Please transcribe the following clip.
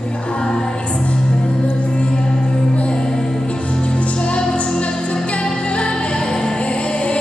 Your eyes, then look the other way. You can try, but you never forget her name.